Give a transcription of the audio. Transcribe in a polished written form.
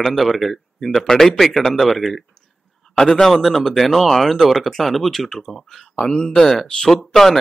கடந்தவர்கள், இந்த படைப்பை கடந்தவர்கள். அதுதான் வந்து நம்ம தினம் ஆழ்ந்த உறக்கத்துல அனுபவிச்சுக்கிட்டு இருக்கோம். அந்த சொத்தான.